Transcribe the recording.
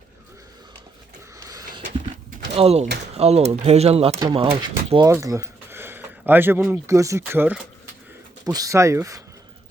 Al oğlum, al oğlum. Heyecanla atlama, al. Boğazlı. Ayrıca bunun gözü kör. Bu zayıf.